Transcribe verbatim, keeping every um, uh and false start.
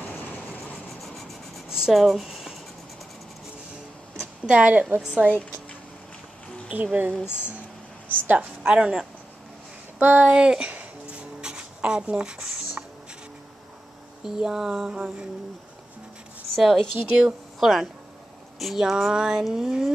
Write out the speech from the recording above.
So that it looks like he was stuffed. I don't know. But add next. Yawn. So if you do, hold on. Yawn.